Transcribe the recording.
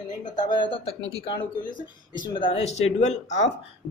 नहीं बताया जाता तकनीकी कारणों की वजह से, इसमें बताया शेड्यूल ऑफ।